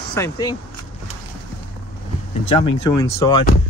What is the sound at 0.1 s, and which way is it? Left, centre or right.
Speech, centre.